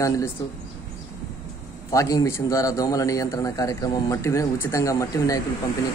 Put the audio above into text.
నిలుస్తూ fogging machine ద్వారా దోమల నియంత్రణ కార్యక్రమం, ఉచితంగా మట్టి వినాయకులు పంపిణీ.